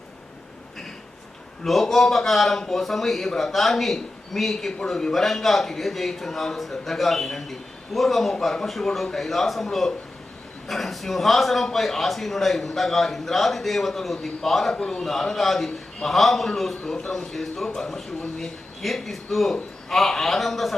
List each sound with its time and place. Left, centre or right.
1.6 s a man's voice: centre
14.8 s a man's voice: centre
15.0 s a man's voice: centre
16.9 s a man's voice: centre